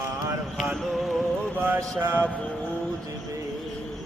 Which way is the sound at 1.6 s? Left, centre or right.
Right.